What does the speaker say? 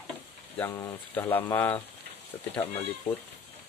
Yang sudah lama saya tidak meliput.